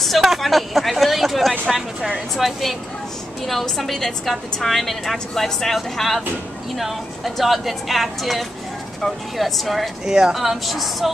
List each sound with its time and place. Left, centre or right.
0.2 s a sound: centre
1.7 s a woman's voice: centre
10.0 s a woman's voice: centre